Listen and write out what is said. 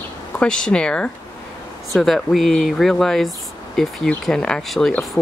Questionnaire so that we realize if you can actually afford.